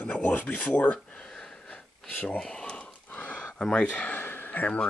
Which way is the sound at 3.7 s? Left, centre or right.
Left.